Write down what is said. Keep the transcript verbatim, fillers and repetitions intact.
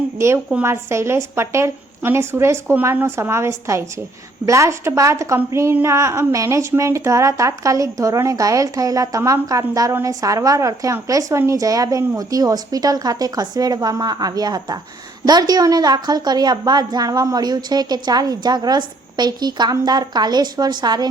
દેવકુમાર, શૈલેષ પટેલ અને સુરેશ કુમારનો સમાવેશ થાય છે. બ્લાસ્ટ બાદ કંપનીના મેનેજમેન્ટ દ્વારા તાત્કાલિક ધોરણે ઘાયલ થયેલા તમામ કામદારોને સારવાર અર્થે અંકલેશ્વરની જયાબેન મોદી હોસ્પિટલ ખાતે ખસેડવામાં આવ્યા હતા. દર્દીઓને દાખલ કર્યા બાદ જાણવા મળ્યું છે કે ચાર ઇજાગ્રસ્ત પૈકી કામદાર કાલેશ્વર સારે.